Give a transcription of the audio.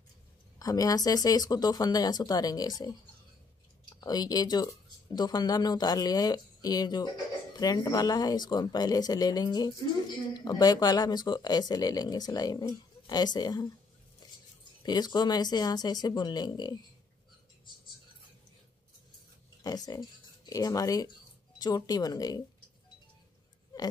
हम यहाँ से ऐसे इसको दो फंदा यहाँ से उतारेंगे ऐसे, और ये जो दो फंदा हमने उतार लिया है, ये जो फ्रंट वाला है इसको हम पहले ऐसे ले लेंगे और बैक वाला हम इसको ऐसे ले लेंगे सिलाई में ऐसे यहाँ। फिर इसको हम ऐसे यहाँ से ऐसे बुन लेंगे ऐसे। ये हमारी चोटी बन गई।